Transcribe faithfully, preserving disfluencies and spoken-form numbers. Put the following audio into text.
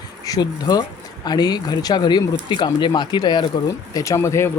शुद्ध आणि घरच्या घरी मृत्तिका म्हणजे माती तयार करून त्याच्यामध्ये.